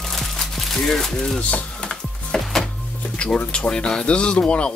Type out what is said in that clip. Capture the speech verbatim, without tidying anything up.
Here is Jordan twenty-nine. This is the one I